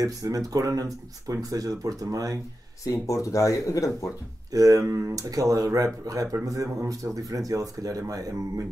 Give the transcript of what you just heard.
Precisamente Conan, suponho que seja do Porto também. Sim, Porto, Gaia, Grande Porto. Aquela rapper, mas é um estilo diferente e ela se calhar é muito.